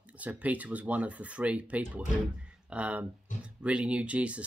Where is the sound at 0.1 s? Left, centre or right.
Right.